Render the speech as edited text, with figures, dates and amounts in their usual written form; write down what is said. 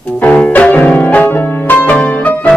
(no speech)